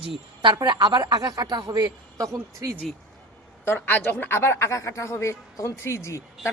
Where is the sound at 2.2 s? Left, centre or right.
Right.